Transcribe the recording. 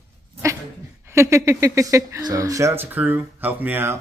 So shout out to Crew, helped me out.